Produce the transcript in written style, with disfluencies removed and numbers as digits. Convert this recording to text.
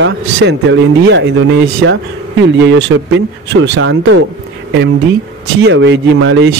Sentil India Indonesia Yulia Yosepin Susanto, MD Chia Weji Malaysia.